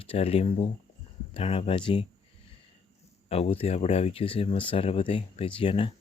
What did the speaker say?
ચાર લીંબુ, ધાણા ભાજી, આવું બધું આપણે આવી ગયું છે મસાલા બધા ભજીયાના.